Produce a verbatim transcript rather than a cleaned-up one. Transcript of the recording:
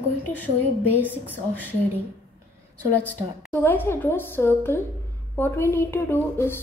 I'm going to show you basics of shading. So let's start. So guys, I drew a circle. What we need to do is